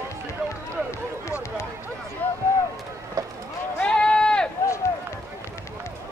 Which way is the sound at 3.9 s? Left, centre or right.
Centre.